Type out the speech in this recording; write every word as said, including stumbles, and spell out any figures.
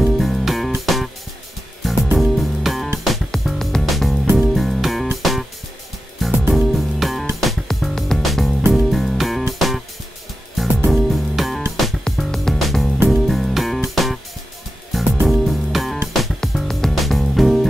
(no speech)